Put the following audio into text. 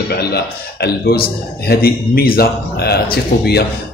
على ال buzz. هذه ميزة، ثقوا بيا.